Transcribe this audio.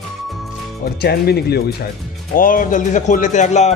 और चैन भी निकली होगी शायद। और जल्दी से खोल लेते हैं अगला।